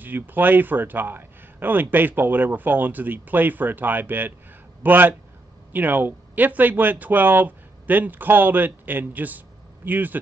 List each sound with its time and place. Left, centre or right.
0.0 s speech: right